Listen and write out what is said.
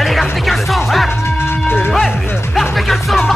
Allez, l'article 100, hein? Ouais, l'article 100.